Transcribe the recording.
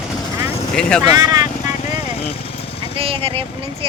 ఏం చేద్దాం? సార్ అంటున్నారు. అంటే ఇక రేపు నుంచి.